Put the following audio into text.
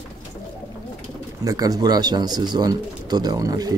Dacă ar zbura așa în sezon, totdeauna ar fi.